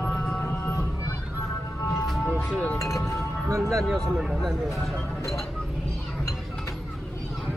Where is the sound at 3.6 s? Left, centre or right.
Centre.